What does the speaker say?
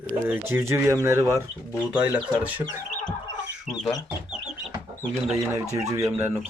Civciv yemleri var. Buğdayla karışık. Şurada. Bugün de yine civciv yemlerini